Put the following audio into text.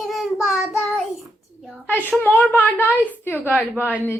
Bardağı istiyor. Ha, şu mor bardağı istiyor galiba anneciğim.